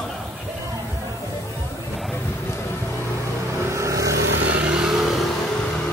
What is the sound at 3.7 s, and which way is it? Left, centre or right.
Vehicle, right.